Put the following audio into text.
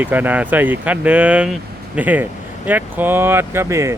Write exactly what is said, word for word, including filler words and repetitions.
ก็น่าใส่อีกคันหนึ่งนี่แอคคอร์ดครับนี่